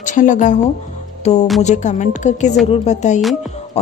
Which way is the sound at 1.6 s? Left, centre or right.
Left.